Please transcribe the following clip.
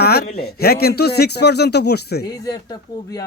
হ্যাঁ, কিন্তু 6 পর্যন্ত পড়ছে। এই যে একটা কবি।